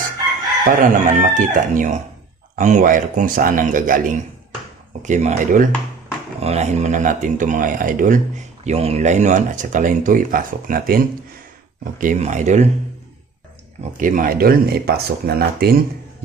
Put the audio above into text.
Para naman makita niyo ang wire kung saan ang gagaling. Okay mga idol, unahin muna natin ito mga idol. Yung line 1 at saka line 2 ipasok natin. Okay mga idol. Okay mga idol, naipasok na natin.